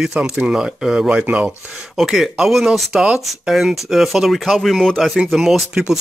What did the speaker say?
Something right now. Okay, I will now start, and for the recovery mode, I think the most people